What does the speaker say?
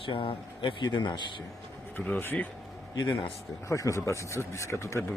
F11. Który rocznik? 11. Chodźmy zobaczyć co z bliska tutaj, bo